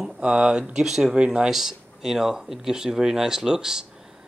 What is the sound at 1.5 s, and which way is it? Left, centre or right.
Speech, centre.